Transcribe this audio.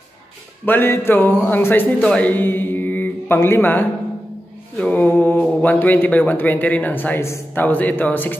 Bali ito, ang size nito ay panglima. So, 120 by 120 rin ang size. Tapos ito, 60.